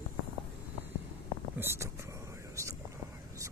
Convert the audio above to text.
Astagfirullah, astagfirullah.